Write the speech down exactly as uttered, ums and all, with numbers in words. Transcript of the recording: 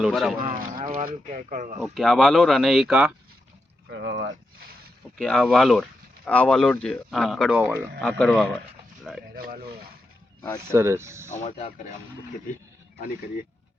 છે. બરાબર. ઓકે, આ વાલોર અને એક આ, ઓકે, આ વાલોર. આ વાલોર છે. હા. કડવા વાલોર. આ કડવા વાલોર. અચ્છા. સરસ. અમારે ત્યાં કરે, આમ ખેતી આની કરીએ.